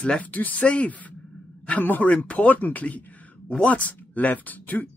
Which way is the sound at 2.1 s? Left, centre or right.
Left.